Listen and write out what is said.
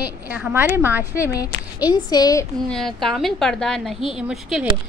हमारे माशरे में इनसे कामिल पर्दा नहीं मुश्किल है।